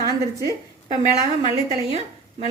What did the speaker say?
சாந்துருச்சு. இப்போ மிளகா மல்லித்தழையும்.